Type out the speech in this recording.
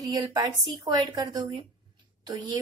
Real part C को add कर दोगे, तो ये।